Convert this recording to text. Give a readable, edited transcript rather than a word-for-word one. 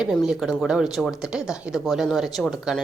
Vim ലിക്വിഡും കൂടെ ഒഴിച്ചു കൊടുത്തിട്ട് ഇതുപോലെ ഒന്ന് ഉരച്ച് കൊടുക്കുകയാണ്.